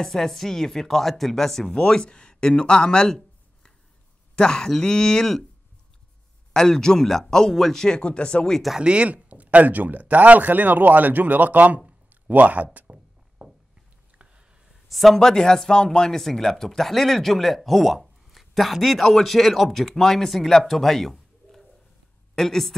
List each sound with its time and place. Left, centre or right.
0.0 s speech: centre
4.4 s speech: centre
6.5 s speech: centre
8.0 s speech: left
8.7 s a man's voice: right
12.7 s a sound: right
14.7 s a sound: centre
15.1 s speech: centre
16.2 s a man's voice: centre